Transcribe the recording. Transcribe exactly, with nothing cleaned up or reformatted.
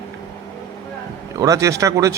ওরা চেষ্টা করেছে।